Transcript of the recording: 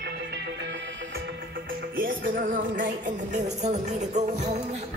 Yeah, it's been a long night and the mirror's telling me to go home.